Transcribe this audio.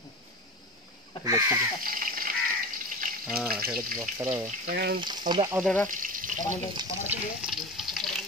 ହଁ, ସେଇଟା ତ ଦରକାର। ଆଉ।